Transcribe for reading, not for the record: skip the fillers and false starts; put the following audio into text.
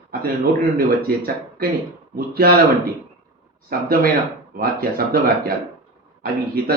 అతని నోటి నుండి వచ్చే చక్కని ముత్యాల వంటి శబ్దవాక్యాలు. అవి హిత.